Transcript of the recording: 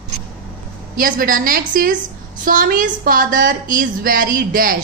Yes beta, next is Swami's father is very dash.